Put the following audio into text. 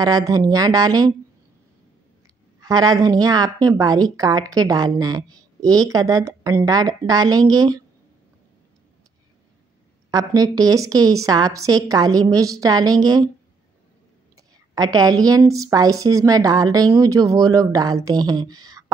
हरा धनिया डालें। हरा धनिया आपने बारीक काट के डालना है। एक अदद अंडा डालेंगे। अपने टेस्ट के हिसाब से काली मिर्च डालेंगे। इटालियन स्पाइसेस मैं डाल रही हूँ जो वो लोग डालते हैं।